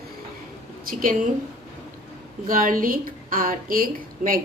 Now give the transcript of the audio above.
Chicken, garlic R egg Maggi.